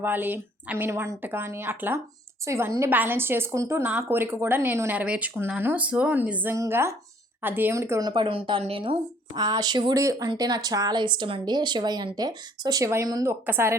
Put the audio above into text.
అవ్వాలి, I mean వంట కానీ అట్లా. సో ఇవన్నీ బ్యాలెన్స్ చేసుకుంటూ నా కోరిక కూడా నేను నెరవేర్చుకున్నాను. సో నిజంగా ఆ దేవుడికి రుణపడి ఉంటాను నేను. ఆ శివుడు అంటే నాకు చాలా ఇష్టం అండి, శివయ్య అంటే. సో శివయ్య ముందు ఒక్కసారి.